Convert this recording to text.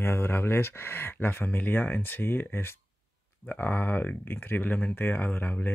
Adorables. La familia en sí es increíblemente adorable.